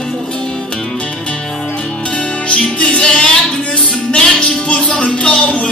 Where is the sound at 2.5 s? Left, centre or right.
Left.